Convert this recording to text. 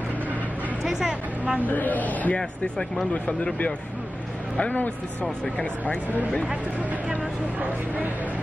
It tastes like mandu. Yes, tastes like mandu with a little bit of, I don't know what's this sauce, like kind of spicy a little bit. I have to put the camera so close to it.